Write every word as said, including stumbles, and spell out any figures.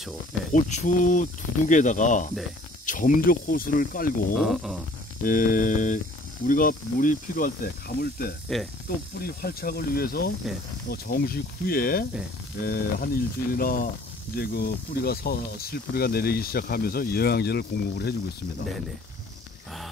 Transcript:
네. 고추 두둑에다가 네. 점적 호스를 깔고 어, 어. 예, 우리가 물이 필요할 때, 가물 때, 예. 또 뿌리 활착을 위해서 예. 어, 정식 후에 예. 예, 한 일주일이나 이제 그 뿌리가 서, 실뿌리가 내리기 시작하면서 영양제를 공급을 해주고 있습니다. 네네.